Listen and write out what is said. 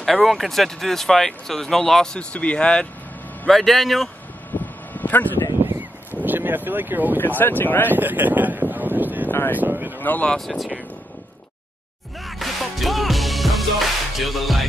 Everyone consented to this fight, so there's no lawsuits to be had. Right, Daniel? Turn to Daniel. Jimmy, I feel like you're always consenting, right? I don't understand. All right, no lawsuits here. Till the room comes off, till the light.